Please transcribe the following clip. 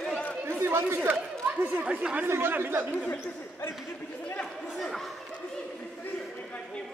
PC, one picture. PC, PC, PC, PC.